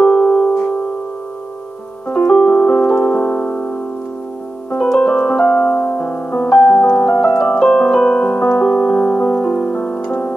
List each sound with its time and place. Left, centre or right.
0.1 s music: centre
2.1 s piano: centre; by 3.7 s left
4.7 s piano: centre
10.0 s music: centre